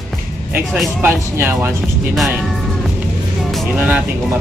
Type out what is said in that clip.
Extra sponge niya, 169. Tingnan natin kung